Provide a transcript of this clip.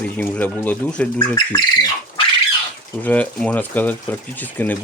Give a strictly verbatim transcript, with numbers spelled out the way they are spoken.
Їм вже було дуже-дуже тісно. Уже, можна сказати, практично не було.